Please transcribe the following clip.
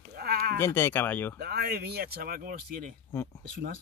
Diente de caballo. Ay, mía, chaval, cómo los tiene. Es un asco.